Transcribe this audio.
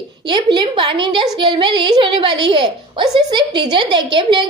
ये film pan India scale में release होने वाली है और सिर्फ टीजर देख के फिल्म।